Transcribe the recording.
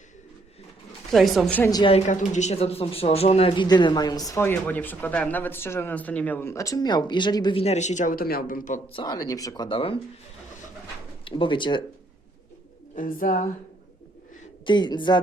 Tutaj są wszędzie jajka, tu gdzie siedzą, to są przełożone. Widyny mają swoje, bo nie przekładałem. Nawet szczerze mówiąc, to nie miałbym. Znaczy miał, jeżeli by winery siedziały, to miałbym po co, ale nie przekładałem. Bo wiecie, za